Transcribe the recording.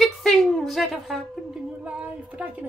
Things that have happened in your life, but I can